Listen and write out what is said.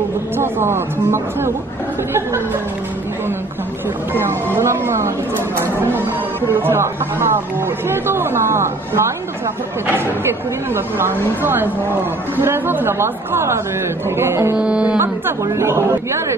묻혀서 점막 채우고, 그리고 이거는 그냥 무난무난하게 좀. 그리고 제가 아까 뭐 섀도우나 라인도 제가 그렇게 짙게 그리는 걸 별로 안 좋아해서 그래서 제가 마스카라를 되게 바짝 올리고 위아래를.